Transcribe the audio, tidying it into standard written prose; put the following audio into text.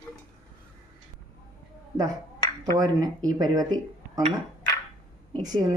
ഇതാ തോരന് ഈ പരുവത്തിൽ ഒന്ന് മിക്സി.